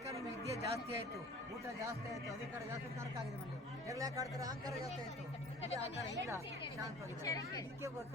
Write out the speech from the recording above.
ನಿಮಗೆ ವಿದ್ಯೆ ಜಾಸ್ತಿ ಆಯಿತು, ಊಟ ಜಾಸ್ತಿ ಆಯಿತು, ಅಧಿಕಾರ ಜಾಸ್ತಿ, ನರಕ ಆಗಿದೆ. ಮನೇಲಿ ಜಗಳ ಯಾಕೆ ಆಡ್ತಾರೆ? ಅಹಂಕಾರ ಜಾಸ್ತಿ ಆಯಿತು. ಈ ಅಹಂಕಾರ ಇಲ್ಲ, ಶಾಂತವಾಗಿದೆ. ಇದಕ್ಕೆ.